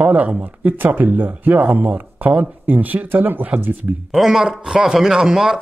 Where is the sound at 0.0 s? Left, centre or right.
Right.